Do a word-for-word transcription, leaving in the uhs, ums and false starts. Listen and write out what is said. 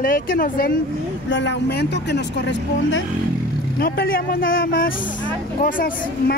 Ley que nos den el aumento que nos corresponde. No peleamos nada más cosas más.